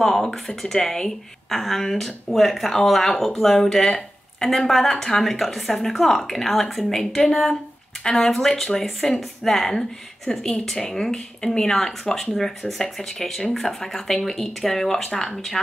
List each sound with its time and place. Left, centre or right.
0.0 s speech: centre
8.0 s speech: centre
8.3 s speech: centre